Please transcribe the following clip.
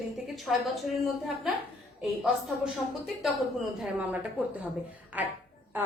থেকে 6 বছরের মধ্যে আপনার এই অস্থাবর সম্পত্তির দখল পুনরুদ্ধারের মামলাটা করতে হবে। আর